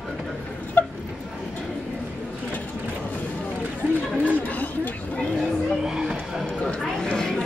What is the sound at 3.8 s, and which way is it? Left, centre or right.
Chatter, right.